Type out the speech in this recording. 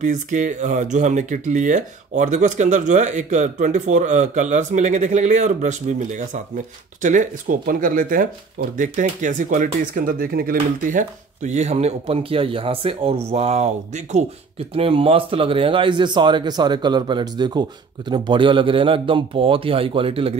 Rupees के जो हमने किट ली है। और देखो इसके अंदर जो है एक 24 कलर्स मिलेंगे देखने के लिए और ब्रश भी मिलेगा साथ में। तो चलिए इसको ओपन कर लेते हैं और देखते हैं कैसी क्वालिटी इसके अंदर देखने के लिए मिलती है। तो ये हमने ओपन किया यहाँ से और वाह देखो कितने मस्त लग रहे हैं गाइस ये सारे के सारे कलर पैलेट्स। देखो कितने बढ़िया लग रहे हैं ना, एकदम बहुत ही हाई क्वालिटी लग रही है।